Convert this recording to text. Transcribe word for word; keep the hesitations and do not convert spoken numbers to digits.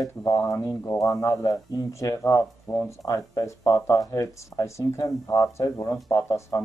Վահանին գողանալը, ինչ եղավ, ոնց այդպես պատահեց, այսինքն՝ հարցեր, որոնց պատասխանները։